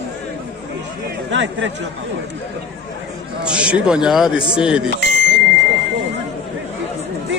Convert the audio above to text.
Daj treći odmah. Šibonja Adi Sejdić.